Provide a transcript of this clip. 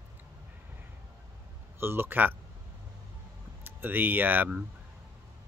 Look at the